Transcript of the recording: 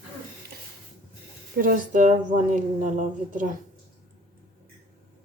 Biraz da vanilin əlavə edirəm.